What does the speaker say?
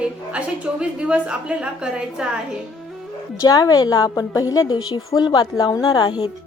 असे 24 दिवस आपल्याला करायचा आहे. ज्या वेळेला आपण पहिल्या दिवशी फुलवात लावणार आहेत.